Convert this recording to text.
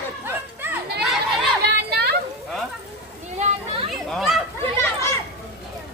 हाँ?